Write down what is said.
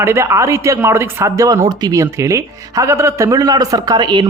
ಮಾಡಿದೆ, ಆ ರೀತಿಯಾಗಿ ಮಾಡೋದಕ್ಕೆ ಸಾಧ್ಯವ ನೋಡ್ತೀವಿ ಅಂತ ಹೇಳಿ. ಹಾಗಾದ್ರೆ ತಮಿಳುನಾಡು ಸರ್ಕಾರ ಏನ್